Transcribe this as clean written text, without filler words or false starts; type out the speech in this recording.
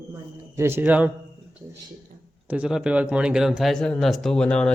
જય શ્રી રામ. તો ચલો, પેલા પાણી ગરમ થાય છે, નાસ્તો બનાવવાનો.